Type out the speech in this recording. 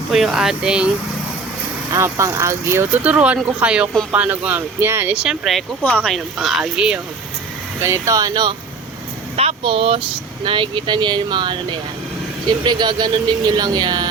Po yung ating pang-agyo. Tuturuan ko kayo kung paano gumamit niyan. Eh, syempre, kukuha kayo ng pang-agyo. Ganito, ano. Tapos, nakikita niya yung mga ano na yan. Siyempre, gaganon ninyo lang yan.